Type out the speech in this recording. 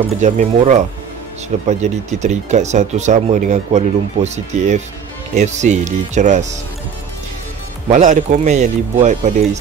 Benjamin Mora selepas JDT terikat 1-1 dengan Kuala Lumpur City FC di Cheras. Malah ada komen yang dibuat pada